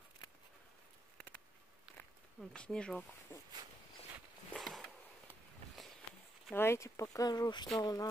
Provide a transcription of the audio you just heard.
Вот снежок. Давайте покажу, что у нас.